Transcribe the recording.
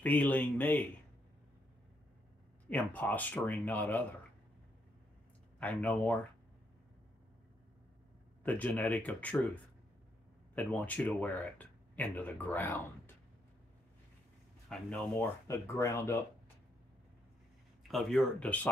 Feeling me, impostering not other. I'm no more the genetic of truth that wants you to wear it into the ground. I'm no more the ground up of your disciple.